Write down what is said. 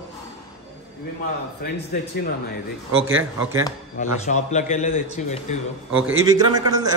ఇవి మా ఫ్రెండ్స్ తెచ్చిండ్రు అన్న ఇది. ఓకే ఓకే, వాళ్ళ షాప్ లోకి వెళ్ళి తెచ్చి పెట్టిర్రు. ఓకే, ఈ విగ్రహం ఎక్కడ ఉంది?